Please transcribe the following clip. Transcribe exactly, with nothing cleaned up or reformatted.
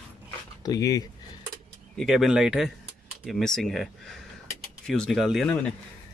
तो ये ये कैबिन लाइट है, ये मिसिंग है, फ्यूज़ निकाल दिया ना मैंने।